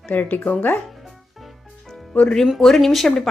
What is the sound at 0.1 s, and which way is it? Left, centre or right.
Speech, left.